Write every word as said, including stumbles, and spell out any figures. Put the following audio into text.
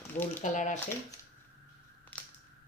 Gold colour আসে।